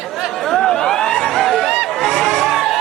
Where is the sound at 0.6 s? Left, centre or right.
Centre.